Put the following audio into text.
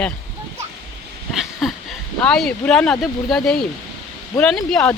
Hayır, buranın adı burada değil. Buranın bir adı.